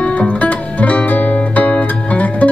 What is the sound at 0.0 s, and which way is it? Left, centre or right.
Music, left.